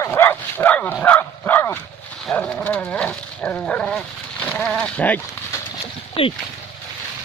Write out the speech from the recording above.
Đây.